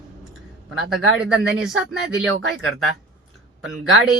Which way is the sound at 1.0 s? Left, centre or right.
Right.